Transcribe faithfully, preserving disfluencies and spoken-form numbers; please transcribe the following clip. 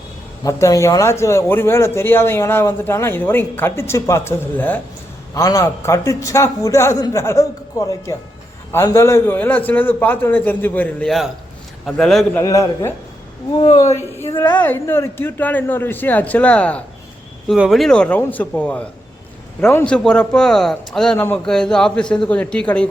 மற்றவங்க வேணாச்சும் ஒரு வேளை தெரியாதவங்க வேணா வந்துட்டான்னா இது வரையும் கடிச்சு பார்த்ததில்ல. ஆனால் கடிச்சா விடாதுன்ற அளவுக்கு குறைக்கும். அந்த அளவுக்கு எல்லாம் சிலது பார்த்தோன்னே தெரிஞ்சு போயிடும் இல்லையா? அந்த அளவுக்கு நல்லா இருக்குது. ஓ, இதில் இன்னொரு க்யூட்டான இன்னொரு விஷயம், ஆக்சுவலாக இவங்க வெளியில் ஒரு ரவுண்ட்ஸு போவாங்க. ரவுண்ட்ஸு போகிறப்போ அதாவது நமக்கு இது ஆஃபீஸ்லேருந்து கொஞ்சம் டீ கடைக்கு.